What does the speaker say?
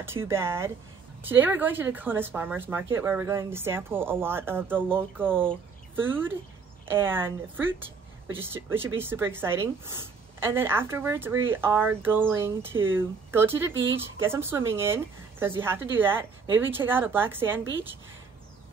Too bad. Today we're going to the Kona's Farmers Market, where we're going to sample a lot of the local food and fruit, which should be super exciting. And then afterwards we are going to go to the beach, get some swimming in, because you have to do that. Maybe check out a black sand beach.